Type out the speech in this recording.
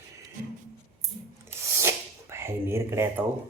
ಬಾಯಾಗ ನೀರು ಕಡೆ ಆತಾವು.